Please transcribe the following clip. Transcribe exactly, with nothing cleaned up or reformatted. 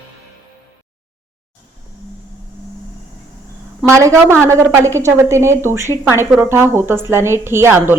मालेगाव महानगरपालिकेच्या वतीने दूषित पाणीपुरवठा होत असल्याने ठिय्या आंदोलन.